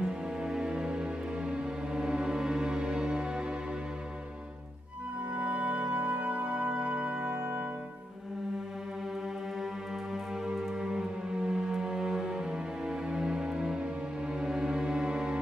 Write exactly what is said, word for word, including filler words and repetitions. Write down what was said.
(no speech)